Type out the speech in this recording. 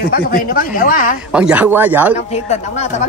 Bán cà phê nó bán dở quá hả? Bán dở quá dở. Ông thiệt tình ông nói tao bán.